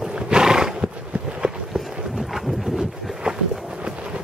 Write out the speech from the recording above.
(no speech)